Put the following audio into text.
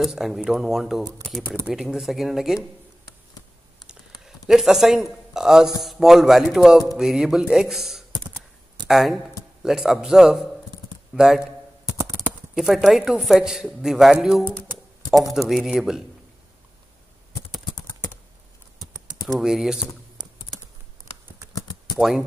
And we don't want to keep repeating this again and again. Let's assign a small value to our variable x, and let's observe that if I try to fetch the value of the variable through various pointers,